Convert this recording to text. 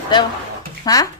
แต่ ฮะ